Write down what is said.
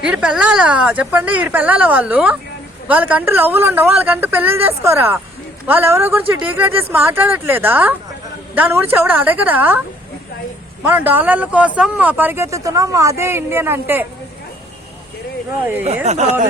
వీడి పెళ్ళాలా చెప్పండి? వీడి పెళ్ళాల వాళ్ళు? వాళ్ళకంటూ లవ్వులు ఉండవు, వాళ్ళకంటూ పెళ్ళిళ్ళు చేసుకోరా? వాళ్ళు ఎవరో గురించి డిగ్రేడ్ చేసి మాట్లాడట్లేదా? దాని గురించి ఎవడు అడగడా? మనం డాలర్ల కోసం పరిగెత్తుతున్నాం, అదే ఇండియన్ అంటే. బ్రో, ఏం బ్రో?